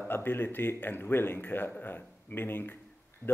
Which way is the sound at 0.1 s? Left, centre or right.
Left.